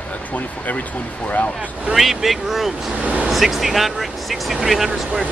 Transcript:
Every 24 hours. Three big rooms, 6,300 square.